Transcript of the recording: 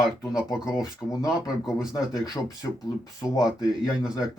Карту на Покровському напрямку. Ви знаєте, якщо псувати, я не знаю, як.